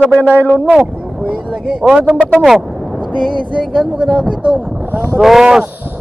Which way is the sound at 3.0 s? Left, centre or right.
Centre.